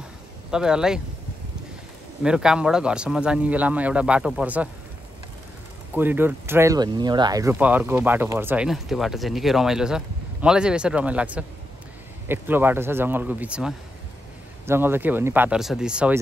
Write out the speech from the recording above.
तपाईँहरूलाई मेरो कामबाट घरसम्म जाने बेलामा एउटा बाटो पर्छ, कोरिडोर ट्रेल भन्ने एउटा हाइड्रो पावरको बाटो पर्छ होइन। त्यो बाटो चाहिँ निकै रमाइलो छ, मलाई चाहिँ यसरी रमाइलो लाग्छ। एक्लो बाटो छ जङ्गलको बिचमा, जङ्गल त के भन्ने पातहरू छ सबै।